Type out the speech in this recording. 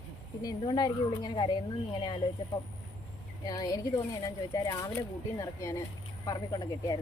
പിന്നെ എന്തുകൊണ്ടായിരിക്കും ഇവളിങ്ങനെ കരയുന്നതെന്ന് ഇങ്ങനെ ആലോചിച്ചപ്പം എനിക്ക് തോന്നി എന്നാന്ന് ചോദിച്ചാൽ രാവിലെ കൂട്ടി നിറക്കി ഞാൻ പറമ്പിൽ കൊണ്ട് കെട്ടിയായിരുന്നു.